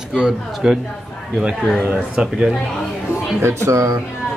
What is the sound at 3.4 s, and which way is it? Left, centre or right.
Speech, right.